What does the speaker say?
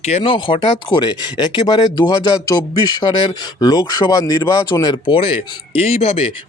কেন হঠাৎ করে একেবারে 2024 সালের লোকসভা নির্বাচনের পরে এইভাবে